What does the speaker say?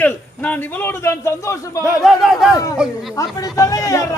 நான் இவளோடு தான் சந்தோஷமா. டேய், டேய், டேய், டேய். அப்படி சொல்லுங்க.